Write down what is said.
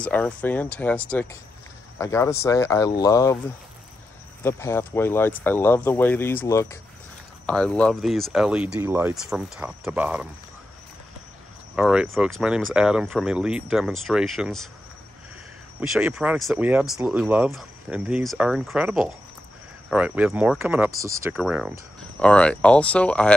Are fantastic. I gotta say, I love the pathway lights. I love the way these look. I love these LED lights from top to bottom. All right, folks, my name is Adam from Elite Demonstrations. We show you products that we absolutely love, and these are incredible. All right, we have more coming up, so stick around. All right, also, I